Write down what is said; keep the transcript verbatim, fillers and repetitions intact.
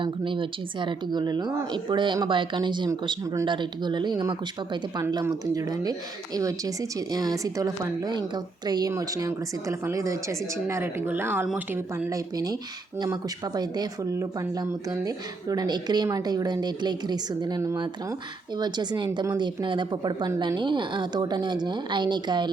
అనుకున్నా. ఇవి వచ్చేసి అరటి గొల్లలు. ఇప్పుడే మా బాయ్ నుంచి తెంపుకొచ్చినాం రెండు అరటి గొల్లలు. ఇంకా మా కుష్పాప అయితే పండ్లు అమ్ముతుంది చూడండి. ఇవి వచ్చేసి సీతోల పండ్లు. ఇంకా త్రీ ఏమో వచ్చినాయి అనుకుంటా సీతోల పండ్లు. ఇది వచ్చేసి చిన్న అరటి గొల్ల. ఆల్మోస్ట్ ఇవి పండ్లు అయిపోయినాయి. ఇంకా మా కుష్పాప అయితే ఫుల్ పండ్లు అమ్ముతుంది చూడండి. ఎక్కిరియమంటే చూడండి ఎట్లా ఎక్కిరిస్తుంది నన్ను మాత్రం. ఇవి వచ్చేసి నేను ఇంతకుముందు చెప్పినా కదా పొప్పడి పండ్లు అని, తోటని వచ్చినాయి అయినాయి కాయలు.